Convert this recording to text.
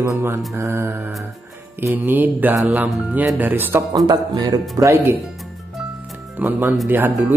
Teman-teman. Nah, ini dalamnya dari stop kontak merek Brigade. Teman-teman lihat dulu.